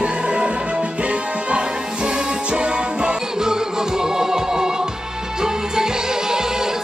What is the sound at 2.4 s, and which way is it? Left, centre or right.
Music, right.